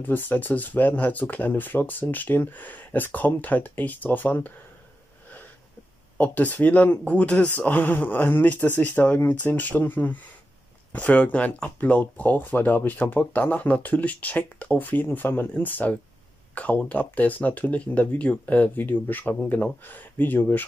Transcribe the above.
Wisst. Also es werden halt so kleine Vlogs entstehen. Es kommt halt echt drauf an, ob das WLAN gut ist, nicht, dass ich da irgendwie 10 Stunden für irgendeinen Upload brauche, weil da habe ich keinen Bock. Danach natürlich checkt auf jeden Fall mein Insta-Account ab. Der ist natürlich in der Videobeschreibung, genau. Videobeschreibung.